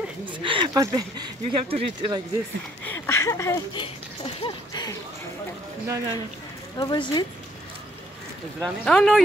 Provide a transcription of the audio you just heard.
But then you have to read it like this. No, no, no. What was it? Oh no.